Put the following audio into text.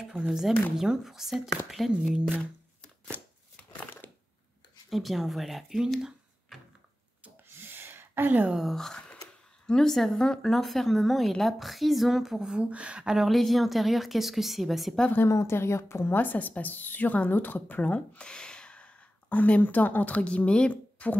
Pour nos amis lions pour cette pleine lune. Eh bien, en voilà une. Alors, nous avons l'enfermement et la prison pour vous. Alors, les vies antérieures, qu'est-ce que c'est? C'est pas vraiment antérieur pour moi, ça se passe sur un autre plan. En même temps, entre guillemets, pour